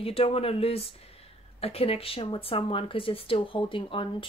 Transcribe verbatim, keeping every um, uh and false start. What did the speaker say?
You don't want to lose a connection with someone because you're still holding on